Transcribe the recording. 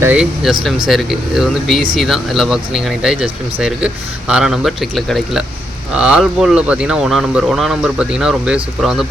ஆகி just miss ஆயிருக்கு. இது வந்து பிசி தான், எல்லா பாக்ஸ்லையும் கனெக்ட் ஆகி ஜஸ்ட் மிஸ் ஆயிருக்கு. 6ஆம் நம்பர் ட்ரிக்கில் கிடைக்கல. ஆல் போர்டில் பார்த்தீங்கன்னா 1ஆம் நம்பர் பார்த்தீங்கன்னா ரொம்பவே சூப்பராக வந்து.